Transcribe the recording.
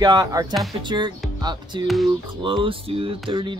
Got our temperature up to close to 30